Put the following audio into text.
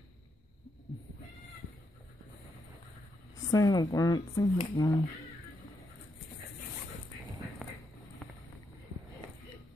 Say the word, say the word.